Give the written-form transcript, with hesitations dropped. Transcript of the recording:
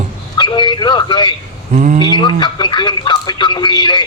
ก็เลยเลิกเลย ตีรถกลับกลางคืนกลับไปชลบุรีเลย